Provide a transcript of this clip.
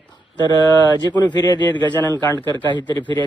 तर जे कोणी फिर्यादी आहेत, गजानन कांडकर काहीतरी फिर्याद.